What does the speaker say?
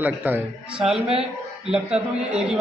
लगता है? साल में लगता तो ये एक ही।